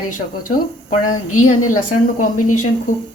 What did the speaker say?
શકો છો, પણ ઘી અને લસણનું કોમ્બિનેશન ખૂબ.